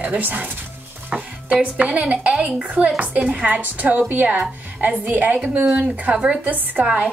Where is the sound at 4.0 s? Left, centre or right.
Right.